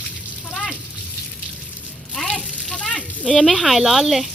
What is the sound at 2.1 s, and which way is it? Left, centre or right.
Frying, centre.